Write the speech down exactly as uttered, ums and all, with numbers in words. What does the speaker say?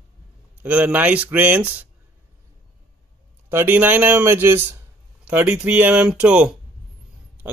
Look at the nice grains. thirty-nine millimeter edges, thirty-three millimeter toe.